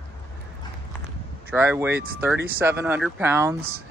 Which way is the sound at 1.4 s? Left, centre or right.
Centre.